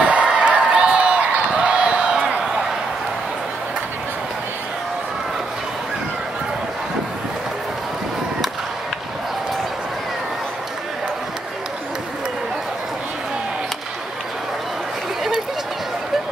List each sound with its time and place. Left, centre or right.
0.0 s crowd: right